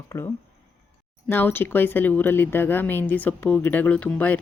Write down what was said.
ಮಕ್ಕಳು. ನಾವು ಚಿಕ್ಕ ವಯಸ್ಸಲ್ಲಿ ಊರಲ್ಲಿದ್ದಾಗ ಮೆಹಂದಿ ಸೊಪ್ಪು ಗಿಡಗಳು ತುಂಬ.